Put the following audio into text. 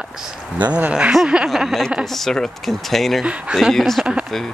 No, no, no. It's a maple syrup container they used for food.